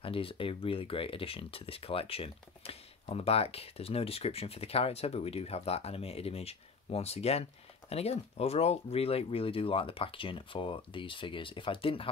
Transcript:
and is a really great addition to this collection. On the back, there's no description for the character, but we do have that animated image once again. And again, overall, really, really do like the packaging for these figures. If I didn't have